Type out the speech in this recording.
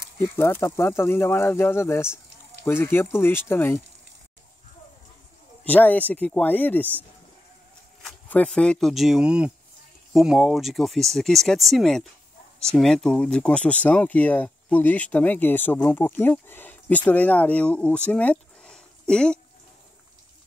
E planta, planta linda, maravilhosa dessa. Coisa que ia pro lixo também. Já esse aqui com a íris, foi feito de o molde que eu fiz aqui, isso aqui é de cimento. Cimento de construção, que é pro lixo também, que sobrou um pouquinho. Misturei na areia o cimento e